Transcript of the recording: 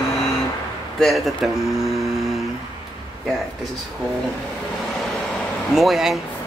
Ja, dit is gewoon mooi, hè?